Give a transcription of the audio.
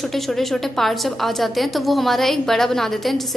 छोटे छोटे छोटे पार्ट जब आ जाते हैं तो वो हमारा एक बड़ा बना देते हैं, जिसे।